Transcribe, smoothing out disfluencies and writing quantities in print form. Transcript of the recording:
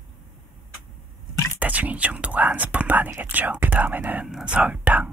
대충 이 정도가 한 스푼 반이겠죠. 그 다음에는 설탕.